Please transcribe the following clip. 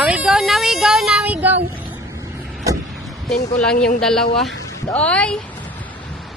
Now we go, now we go, now we go. Tin ko lang yung dalawa. Oy!